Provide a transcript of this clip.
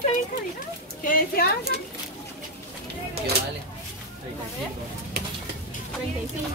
¿Qué decía? ¿Qué vale? 35. 35.